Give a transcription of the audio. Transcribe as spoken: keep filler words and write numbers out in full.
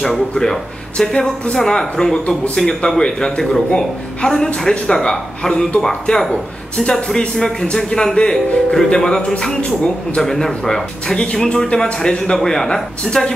하고 그래요. 제 페북 프사나 그런 것도 못생겼다고 애들한테 그러고 하루는 잘해주다가 하루는 또 막대하고 진짜 둘이 있으면 괜찮긴 한데 그럴 때마다 좀 상처고 혼자 맨날 울어요. 자기 기분 좋을 때만 잘해준다고 해야 하나? 진짜 기분